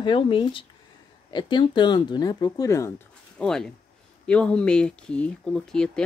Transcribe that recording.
Realmente é tentando, né? Procurando. Olha, eu arrumei aqui, coloquei até